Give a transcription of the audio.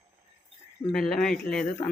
బెల్లం వేయట్లేదు.